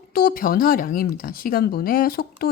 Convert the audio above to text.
속도 변화량입니다. 시간분의 속도.